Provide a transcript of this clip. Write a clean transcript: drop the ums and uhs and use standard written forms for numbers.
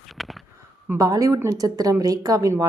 பாலிவுட் நட்சத்திரம் ரேகாவின்.